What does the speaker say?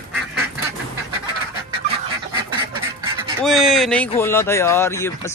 ओए नहीं खोलना था यार ये।